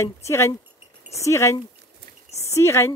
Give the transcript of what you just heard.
Sirène, sirène, sirène.